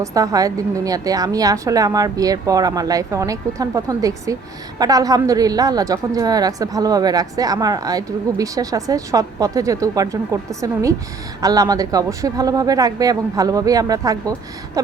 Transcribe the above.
অবস্থা হয় দিন দুনিয়াতে। আমি আসলে আমার বিয়ের পর আমার লাইফে অনেক উত্থান পতন দেখছি, বাট আলহামদুলিল্লাহ আল্লাহ যখন যেভাবে রাখছে ভালোভাবে রাখছে। আমার এটুকু বিশ্বাস আছে, সৎ পথে যেহেতু উপার্জন করতেছেন উনি, আল্লাহ আমাদেরকে অবশ্যই ভালোভাবে রাখবে এবং ভালোভাবেই আমরা থাকবো। তবে।